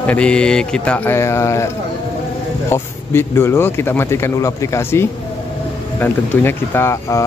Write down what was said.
Jadi kita off bit dulu, kita matikan dulu aplikasi, dan tentunya kita